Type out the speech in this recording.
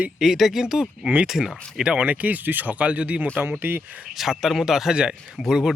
এইটা কিন্তু মিথ না, এটা অনেকেই সকাল যদি মোটামুটি 7টার মতো আসা যায়, ভোর ভোর।